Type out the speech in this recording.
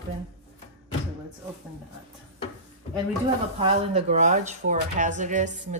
So let's open that. And we do have a pile in the garage for hazardous.